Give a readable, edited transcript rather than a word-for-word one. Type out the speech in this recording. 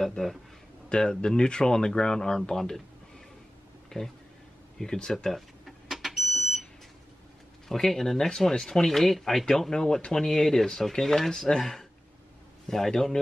that the neutral and the ground aren't bonded. Okay, you can set that. Okay, and the next one is 28. I don't know what 28 is, okay guys? Yeah, I don't know.